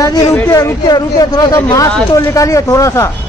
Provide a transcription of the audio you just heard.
जी रुकिए रुकिए रुकिए, थोड़ा सा मास्क तो निकालिए थोड़ा सा।